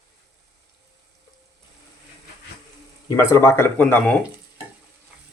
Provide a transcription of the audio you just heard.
ఈ మసాలా బాగా కలుపుకుందాము.